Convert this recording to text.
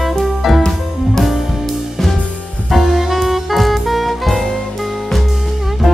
(no speech)